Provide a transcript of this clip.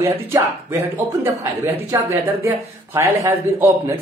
We have to check, we have to open the file, we have to check whether the file has been opened.